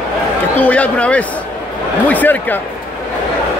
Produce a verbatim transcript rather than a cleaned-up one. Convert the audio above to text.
Que estuvo ya alguna vez muy cerca.